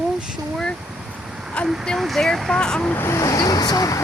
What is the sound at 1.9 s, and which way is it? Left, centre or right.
Speech, centre.